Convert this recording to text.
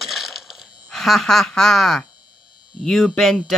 Ha ha ha! You've been